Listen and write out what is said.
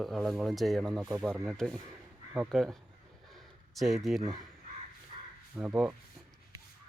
വളങ്ങളും ചെയ്യണം എന്നൊക്കെ പറഞ്ഞിട്ട് ഒക്കെ ചെയ്തിരുന്നു. അപ്പോൾ.